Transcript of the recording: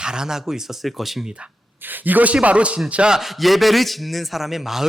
달아나고 있었을 것입니다. 이것이 바로 진짜 예배를 짓는 사람의 마음.